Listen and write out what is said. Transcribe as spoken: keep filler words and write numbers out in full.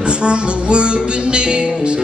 From the world beneath.